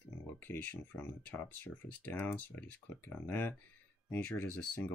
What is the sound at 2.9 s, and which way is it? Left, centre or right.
Speech, left.